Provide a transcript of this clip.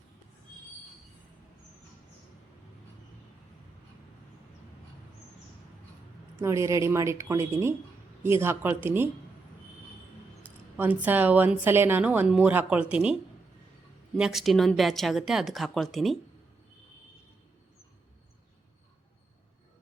ನೋಡಿ, ರೆಡಿ ಮಾಡಿ ಇಟ್ಕೊಂಡಿದ್ದೀನಿ. ಈಗ ಹಾಕ್ಕೊಳ್ತೀನಿ. ಒಂದು ಸಲ ನಾನು ಒಂದು 3 ಹಾಕ್ಕೊಳ್ತೀನಿ. ನೆಕ್ಸ್ಟ್ ಇನ್ನೊಂದು ಬ್ಯಾಚ್ ಆಗುತ್ತೆ, ಅದಕ್ಕೆ ಹಾಕ್ಕೊಳ್ತೀನಿ.